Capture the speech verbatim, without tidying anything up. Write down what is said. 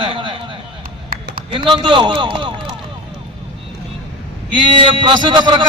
ಇನ್ನೊಂದು, ಈ ಪ್ರಸ್ತುತ ಪ್ರಕಾರ.